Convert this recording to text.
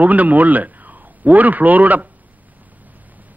റൂമിന്റെ മുകളില് ഒരു ഫ്ലോറൂടെ.